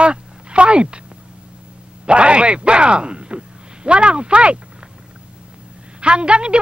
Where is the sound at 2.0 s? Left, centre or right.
Right.